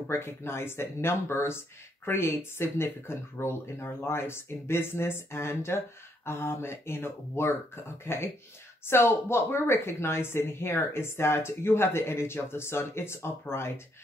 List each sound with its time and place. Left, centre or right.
0.1 s a woman's voice: left